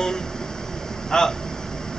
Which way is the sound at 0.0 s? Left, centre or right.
Left.